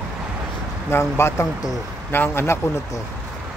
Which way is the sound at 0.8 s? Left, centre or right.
Left.